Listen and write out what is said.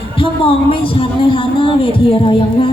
ถ้ามองไม่ชัดนะคะ หน้าเวทีเรายังว่าง